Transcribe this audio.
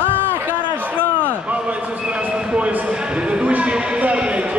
А, хорошо! Бойцу с красным поясом. Предыдущий ударная.